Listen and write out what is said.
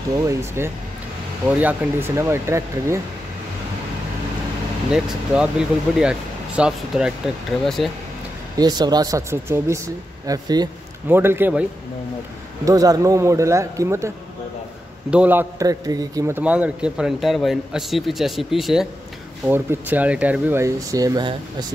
तो भाई इसके। और यह कंडीशन है भाई ट्रैक्टर की, देख सकते हो आप, बिल्कुल बढ़िया साफ सुथरा ट्रैक्टर है। वैसे ये स्वराज 724 FE model के भाई 2009 मॉडल है। कीमत 2 लाख ट्रैक्टर की कीमत मांग रखी है। फ्रंट टायर भाई 80-85 पीस है और पीछे वाले टायर भी भाई सेम है, 80।